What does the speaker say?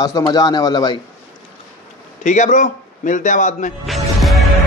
आज तो मज़ा आने वाला भाई। ठीक है ब्रो, मिलते हैं बाद में।